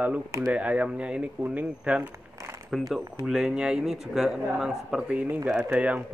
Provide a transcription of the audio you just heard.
Lalu gulai ayamnya ini kuning dan bentuk gulainya ini juga memang seperti ini, nggak ada yang